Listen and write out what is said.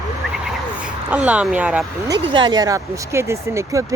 Allah'ım ya Rabbim ne güzel yaratmış kedisini, köpeğini.